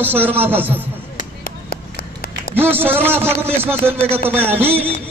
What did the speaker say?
सगरमाथा छ। यो सगरमाथाको देशमा जन्मेका तपाईँ हामी।